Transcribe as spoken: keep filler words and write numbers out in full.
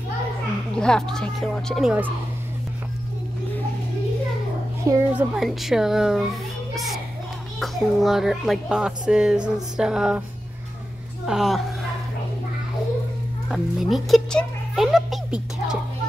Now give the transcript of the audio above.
You have to take your lunch. Anyways, here's a bunch of clutter, like boxes and stuff. Uh, a mini kitchen and a baby kitchen.